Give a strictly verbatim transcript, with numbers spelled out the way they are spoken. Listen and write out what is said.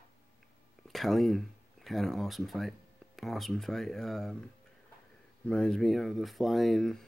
Colleen had an awesome fight. Awesome fight. Um, reminds me of the flying.